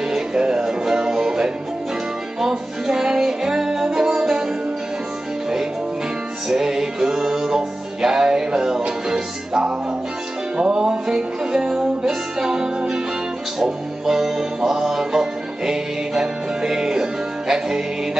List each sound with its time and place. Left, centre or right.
0.1 s music: centre
6.5 s music: centre